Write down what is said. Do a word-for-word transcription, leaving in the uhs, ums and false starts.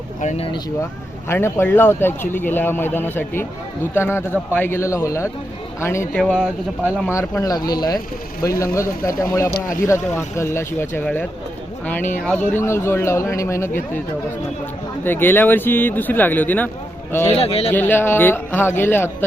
हरण्या आणि शिवा. हरण्या पडला होता ॲक्च्युली गेल्या मैदानासाठी, धुताना त्याचा पाय गेलेला होलात आणि तेव्हा त्याच्या पायाला मार पण लागलेला आहे. बैल लंगत होता, त्यामुळे आपण आधी राहते वाहक घालला शिवाच्या गळ्यात आणि आज ओरिजिनल जोड लावला आणि मेहनत घेतली तेव्हापासून आपण. ते गेल्या वर्षी दुसरी लागली होती ना? अं, गेल्या, हा, गेल्या आत्ता.